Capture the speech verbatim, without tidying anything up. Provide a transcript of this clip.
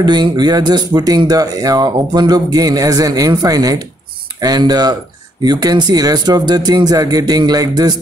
Doing, we are just putting the uh, open loop gain as an infinite, and uh, you can see rest of the things are getting like this.